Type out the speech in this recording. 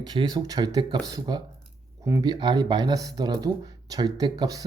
계속 절대값 수가 공비 R이 마이너스더라도 절대값은.